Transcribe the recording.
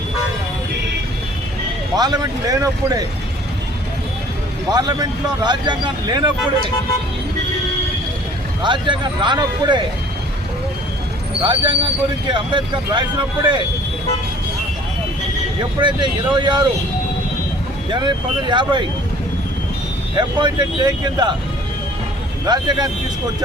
Parliament లేనప్పుడే, పార్లమెంట్లో రాజ్యాంగం లేనప్పుడే, రాజ్యాంగం రానప్పుడే, రాజ్యాంగం గురించి అంబేద్కర్ రాసినప్పుడే, ఎప్పుడైతే 26 జనవరి 1950 అపాయింటెడ్ డే కింద రాజ్యాంగాన్ని తీసుకొచ్చారో.